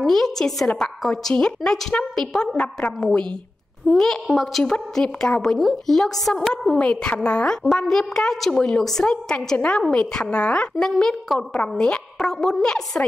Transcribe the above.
ងារជាសិល្បករជាតិនៅឆ្នាំ2016។ ងាកមកជីវិតរៀបការវិញ លោកសម្បត្តិមេឋានាបានរៀបការជាមួយលោកស្រីកញ្ចនាមេឋានា និងមានកូន5នាក់ ប្រុស4នាក់ ស្រី